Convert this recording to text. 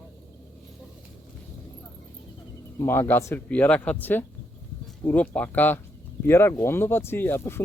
মা গাছের পেয়ারা খাচ্ছে, পুরো পাকা পেয়ারার গন্ধ পাচ্ছি, এত সুন্দর।